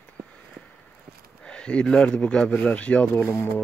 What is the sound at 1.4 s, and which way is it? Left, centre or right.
Speech, centre.